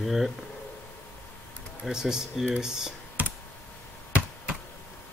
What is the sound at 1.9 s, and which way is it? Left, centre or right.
Speech, centre.